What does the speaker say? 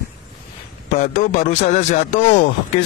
Batu baru saja jatuh.